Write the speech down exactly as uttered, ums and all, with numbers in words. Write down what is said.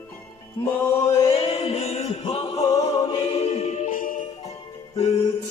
燃える頬に。